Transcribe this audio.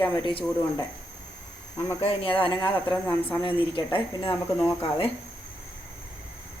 പറ്റും ഈ ചൂട് കൊണ്ട്. നമുക്ക് ഇനി അത് അനങ്ങാതെ അത്ര സമയം ഒന്ന് ഇരിക്കട്ടെ, പിന്നെ നമുക്ക് നോക്കാവേ.